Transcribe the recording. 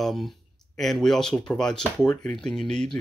And we also provide support, anything you need.